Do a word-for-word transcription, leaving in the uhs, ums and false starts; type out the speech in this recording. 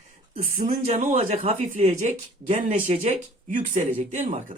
Isınınca ne olacak? Hafifleyecek, genleşecek, yükselecek değil mi arkadaşlar?